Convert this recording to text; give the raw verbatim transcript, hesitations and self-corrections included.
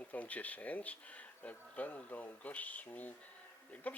dziesięć. Będą gośćmi, jak dobrze